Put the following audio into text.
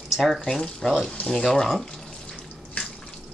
Sour cream, really, can you go wrong?